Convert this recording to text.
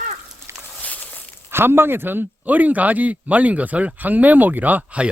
한방에선 어린 가지 말린 것을 항매목이라 하여.